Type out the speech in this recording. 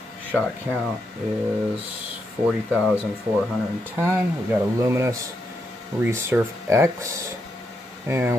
Shot count is 40,410. We got a Luminous Resurf X, and